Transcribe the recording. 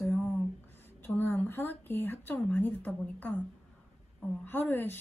저는 한 학기에 학점을 많이 듣다 보니까 하루에